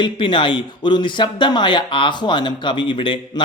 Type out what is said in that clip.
നിലനിൽപ്പിനായി ഒരു നിശബ്ദമായ ആഹ്വാനം കവി ഇവിടെ.